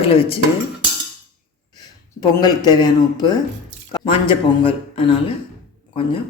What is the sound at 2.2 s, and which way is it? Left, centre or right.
A man's voice, centre.